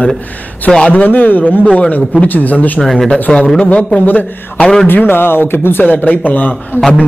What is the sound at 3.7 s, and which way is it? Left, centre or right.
Speech, left.